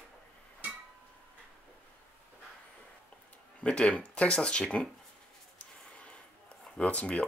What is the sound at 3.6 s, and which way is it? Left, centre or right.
Speech, centre.